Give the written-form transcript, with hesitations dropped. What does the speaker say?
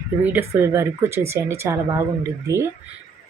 ఈ video full వరకు చూసేయండి, చాలా బాగుండిద్ది.